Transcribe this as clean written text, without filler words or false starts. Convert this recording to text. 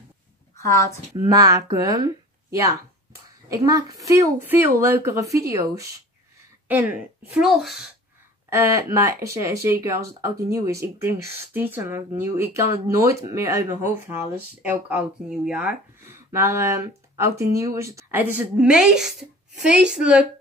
Gaat maken. Ja. Ik maak veel, veel leukere video's. En vlogs. Maar zeker als het oud en nieuw is. Ik denk steeds aan oud en nieuw. Ik kan het nooit meer uit mijn hoofd halen. Dus elk oud en nieuw jaar. Maar oud en nieuw is het. Het is het meest feestelijk.